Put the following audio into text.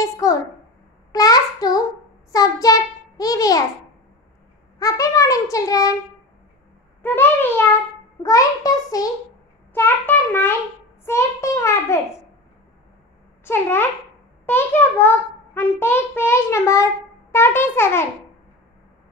School, Class 2, Subject EVS. Happy morning, children. Today we are going to see Chapter 9, Safety Habits. Children, take your book and take page number 37.